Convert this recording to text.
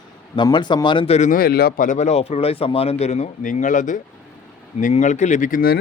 നമ്മൾ സമ്മാനം തരുന്നു, എല്ലാ പല പല ഓഫറുകളായി സമ്മാനം തരുന്നു. നിങ്ങളത് നിങ്ങൾക്ക് ലഭിക്കുന്നതിന്.